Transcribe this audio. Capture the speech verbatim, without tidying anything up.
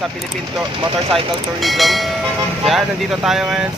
Sa Philippine To- Motorcycle Tourism. Yan, nandito tayo ngayon.